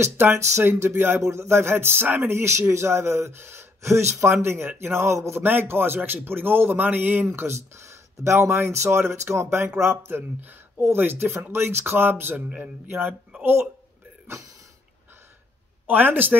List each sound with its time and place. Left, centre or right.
0.2 s speech: right
5.4 s speech: right
7.2 s speech: right
15.9 s speech: right